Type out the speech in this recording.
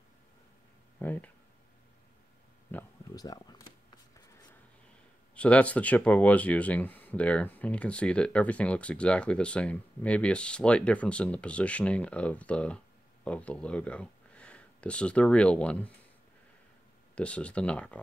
Right? No, it was that one. So that's the chip I was using there, and you can see that everything looks exactly the same. Maybe a slight difference in the positioning of the logo. This is the real one. This is the knockoff.